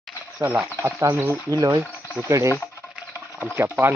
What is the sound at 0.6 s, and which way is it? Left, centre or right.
Speech, right.